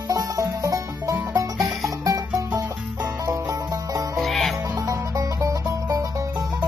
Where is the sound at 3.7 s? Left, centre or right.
Right.